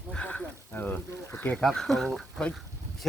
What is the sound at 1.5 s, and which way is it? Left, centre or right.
Speech, centre.